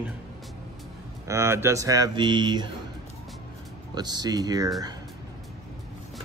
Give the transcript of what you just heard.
It does have the, let's see here.